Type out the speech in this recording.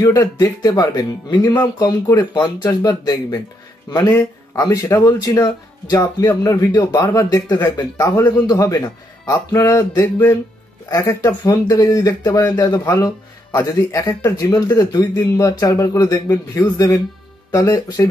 ভিডিওটা দেখতে পারবেন, মিনিমাম কম করে 50 বার দেখবেন। মানে আমি সেটা বলছি না যে আপনি আপনার ভিডিও বারবার দেখতে থাকবেন, তাহলে কিন্তু হবে না। আপনারা দেখবেন এক একটা ফোন থেকে যদি দেখতে পারেন তাহলে তো ভালো, আর যদি এক একটা জিমেল থেকে 2 3 বার 4 বার করে দেখবেন, ভিউজ দেবেন, তাহলে সেই।